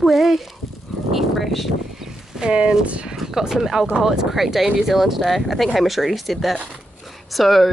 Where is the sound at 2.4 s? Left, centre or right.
Centre.